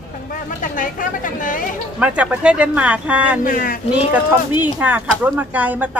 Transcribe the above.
ทางบ้านมาจากไหนคะมาจากไหน มาจากประเทศเดนมาร์กค่ะ เดนมาร์ก นี่กับทอมมี่ค่ะ ขับรถมาไกลมา